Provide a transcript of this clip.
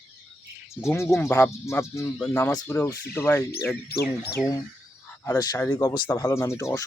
ঘুম ঘুম ভাব, নামাজ পড়ে উঠছি তো ভাই, একদম ঘুম, আর শারীরিক অবস্থা ভালো না, আমি একটু।